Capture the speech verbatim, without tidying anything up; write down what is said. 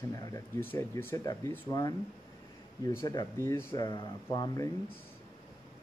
Canal that you said you set up this one, you set up these uh, farm links.